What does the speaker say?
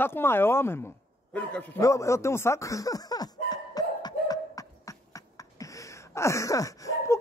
Saco maior, meu irmão. Eu não quero saco. Eu tenho um saco. Por